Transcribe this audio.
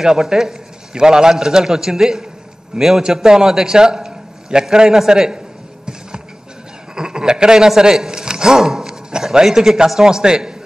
కాబట్టి ఇవాళ అలాంటి రిజల్ట్ వచ్చింది. మేము చెప్తా ఉన్నాం అధ్యక్ష, ఎక్కడైనా సరే రైతుకి కష్టం వస్తే.